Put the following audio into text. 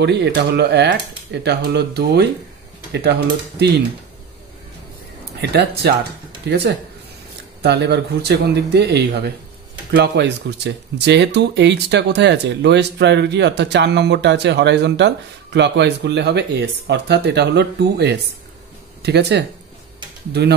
করি, এটা হলো 1, এটা হলো 2, এটা হলো 3, এটা 4, ঠিক আছে? তাহলে এবার ঘুরছে কোন দিক দিয়ে? এইভাবে ক্লকওয়াইজ ঘুরছে। যেহেতু এইচটা কোথায় আছে? লোয়েস্ট প্রায়োরিটি, অর্থাৎ 4 নম্বরটা আছে হরাইজন্টাল, ক্লকওয়াইজ ঘুরলে হবে এস, অর্থাৎ এটা হলো 2S, ঠিক আছে? 2।